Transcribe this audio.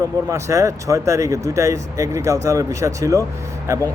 মাসে 6 তারিখে দুইটাই এগ্রিকালচারের ভিসা ছিল এবং।